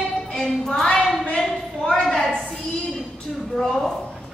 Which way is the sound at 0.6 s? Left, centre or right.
Centre.